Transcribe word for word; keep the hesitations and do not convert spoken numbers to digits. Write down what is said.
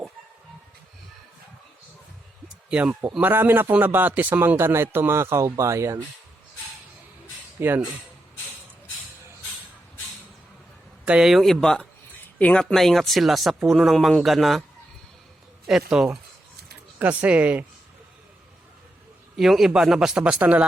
Yan po. Marami na pong nabati sa mangga na ito, mga kaubayan. Yan. Kaya yung iba, ingat na ingat sila sa puno ng mangga na ito. Kasi yung iba na basta-basta na.